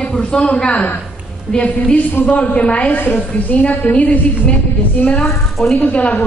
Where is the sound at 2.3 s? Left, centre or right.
Left.